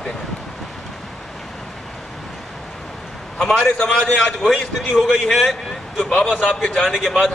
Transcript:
हैं। हमारे समाज में आज वही स्थिति हो गई है जो बाबा साहब के जाने के बाद।